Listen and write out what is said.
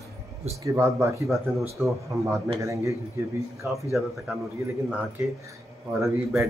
उसके बाद बाकी बातें दोस्तों हम बाद में करेंगे, क्योंकि अभी काफ़ी ज़्यादा थकान हो रही है। लेकिन नहा के और अभी बेड।